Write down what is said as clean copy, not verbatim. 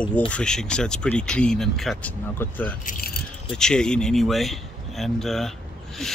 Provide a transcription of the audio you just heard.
Wharfishing, so it's pretty clean and cut, and I've got the chair in anyway, and.